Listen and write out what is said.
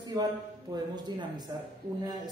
Festival podemos dinamizar una